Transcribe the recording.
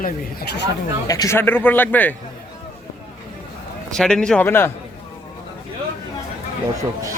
160-এর উপর লাগবে, 60-এর নিচে হবে না। দর্শক।